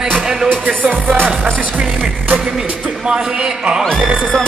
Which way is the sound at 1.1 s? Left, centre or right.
Right.